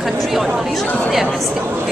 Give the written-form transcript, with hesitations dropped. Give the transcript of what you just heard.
Country or in Malaysia, if they have